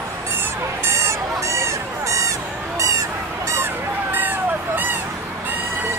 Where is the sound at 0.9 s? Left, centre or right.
Right.